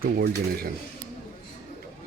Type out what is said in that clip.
Old generation.